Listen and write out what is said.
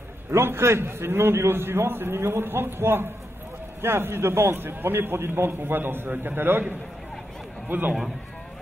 L'Ancré, c'est le nom du lot suivant, c'est le numéro 33. Tiens, un fils de bande, c'est le premier produit de bande qu'on voit dans ce catalogue. Imposant, hein.